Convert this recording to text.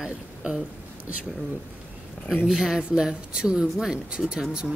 Of the square root. And we have left 2 and 1. 2 times 1.